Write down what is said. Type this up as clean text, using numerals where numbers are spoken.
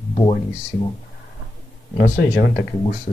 Buonissimo. Non so sinceramente a che gusto.